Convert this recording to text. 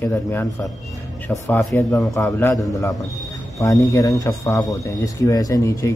के दरमियान फ़र्क। शफ़्फ़ाफ़ियत बमुकाबला धुंधलापन। पानी के रंग शफ़्फ़ाफ़ होते हैं जिसकी वजह से नीचे।